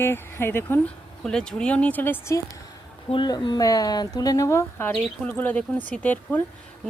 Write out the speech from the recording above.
এই দেখুন ফুলের ঝুড়িও নিয়ে চলে এসেছি, ফুল তুলে নেব। আর এই ফুলগুলো দেখুন শীতের ফুল।